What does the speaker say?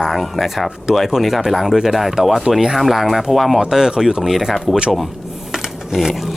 างนะครับ ตัวไอ้พวกนี้ก็เอาไปล้างด้วยก็ได้ แต่ว่าตัวนี้ห้ามล้างนะ เพราะว่ามอเตอร์เขาอยู่ตรงนี้นะครับคุณผู้ชม นี่